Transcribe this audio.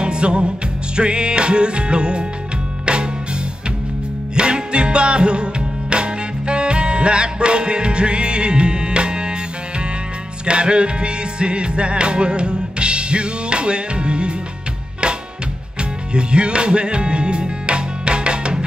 On some stranger's floor. Empty bottle like broken dreams, scattered pieces that were you and me. Yeah, you and me.